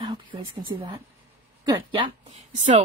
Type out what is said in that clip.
I hope you guys can see that. Good, yeah. So